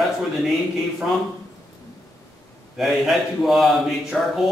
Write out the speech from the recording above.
That's where the name came from. They had to make charcoal.